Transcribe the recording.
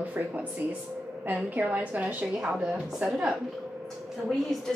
Frequencies. And Caroline's going to show you how to set it up. So we use